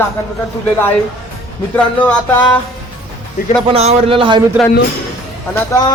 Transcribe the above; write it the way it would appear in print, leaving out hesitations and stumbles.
झाकण बिकण तुटलेलं आहे मित्रांनो. आता इकडं पण आवरलेलं आहे मित्रांनो. आणि आता.